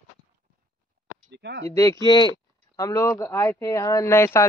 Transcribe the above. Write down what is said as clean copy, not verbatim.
ये देखिए, हम लोग आए थे यहाँ नए साल।